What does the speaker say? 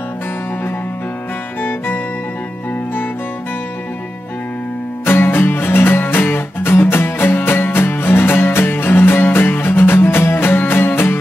(no speech)